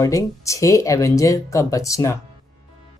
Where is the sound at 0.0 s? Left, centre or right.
Centre.